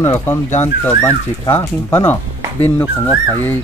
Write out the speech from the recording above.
Rokom jan to banchikha, phano bini nukhungo phaiwi.